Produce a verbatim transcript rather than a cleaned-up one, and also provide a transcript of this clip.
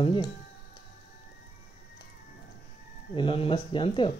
समझे? Elon Musk जानते हो?